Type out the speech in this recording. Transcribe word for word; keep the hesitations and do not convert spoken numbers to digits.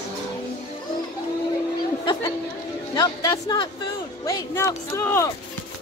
Nope, that's not food. Wait, no, stop.